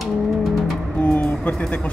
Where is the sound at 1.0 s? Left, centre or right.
Left.